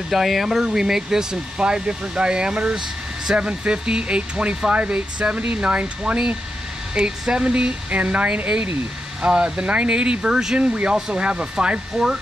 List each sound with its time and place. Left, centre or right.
0.1 s speech: centre; by 7.7 s right
7.9 s speech: right
9.2 s speech: right